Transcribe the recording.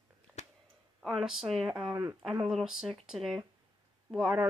Honestly, I'm a little sick today. Well, I don't